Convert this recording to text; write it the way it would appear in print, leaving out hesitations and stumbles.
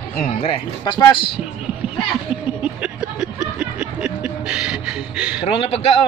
Dire. Paspas. Pero nga pagkaon.